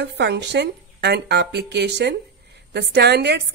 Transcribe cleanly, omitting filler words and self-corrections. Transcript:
Function and application. The standards.